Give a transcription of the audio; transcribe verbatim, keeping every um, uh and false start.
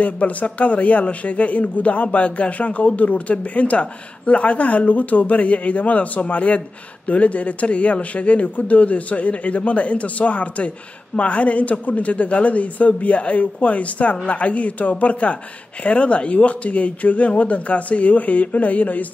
Balse Qatar ayaa la sheegay in guud ahaanba gaashaanka u daruurtay bixinta lacagaha lagu tababaraya ciidamada Soomaaliyeed. Dowladda Eritrea ayaa la sheegay inay ku doodeyso in ciidamada inta soo hartay ma ahana inta ku dhintay dagaalada Itoobiya ay ku haystaan lacagihii tababarka, xerada iyo waqtiga ay joogeen wadankaasi iyo waxay ay cunayeen oo.